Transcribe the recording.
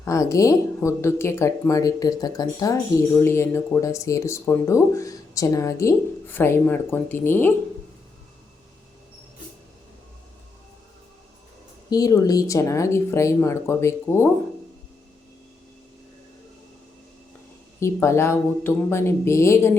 ಹಾಗೆ ಉದ್ದಕ್ಕೆ ಕಟ್ ಮಾಡಿಟ್ಟಿರ್ತಕ್ಕಂಥ ಈರುಳ್ಳಿಯನ್ನು ಕೂಡ ಸೇರಿಸ್ಕೊಂಡು ಚೆನ್ನಾಗಿ ಫ್ರೈ ಮಾಡ್ಕೊತೀನಿ. ಈರುಳ್ಳಿ ಚೆನ್ನಾಗಿ ಫ್ರೈ ಮಾಡ್ಕೋಬೇಕು. ಈ ಪಲಾವು ತುಂಬಾ ಬೇಗನೆ.